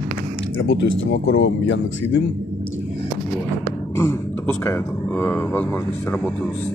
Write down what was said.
Работаю с термокоровым Яндекс.Едым. Вот. Допускают возможность работы с